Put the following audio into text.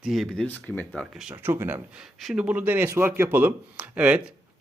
diyebiliriz kıymetli arkadaşlar. Çok önemli. Şimdi bunu deneysel olarak yapalım. Evet.